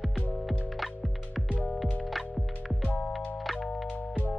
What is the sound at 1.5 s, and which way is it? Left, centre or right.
Music, left.